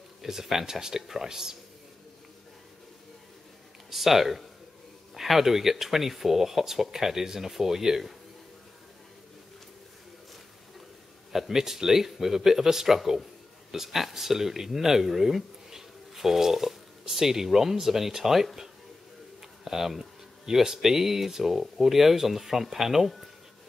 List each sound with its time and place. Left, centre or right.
0.2 s speech: centre
3.9 s speech: centre
11.3 s speech: centre